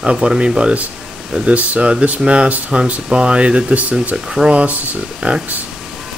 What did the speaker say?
of what I mean by this. This mass times by the distance across, this is x.